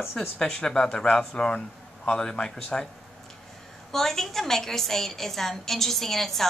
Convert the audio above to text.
What's so special about the Ralph Lauren Holiday Microsite? Well, I think the microsite is interesting in itself.